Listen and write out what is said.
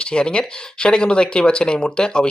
হিয়ারিংয়ের, সেটা কিন্তু দেখতেই পাচ্ছেন এই মুহূর্তে।